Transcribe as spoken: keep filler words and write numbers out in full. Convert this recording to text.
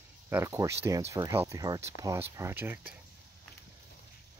That, of course, stands for Healthy Hearts Paws Project.